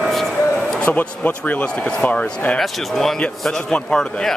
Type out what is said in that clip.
So what's realistic as far as action? That's just one. Yeah, that's just one part of that. Yeah.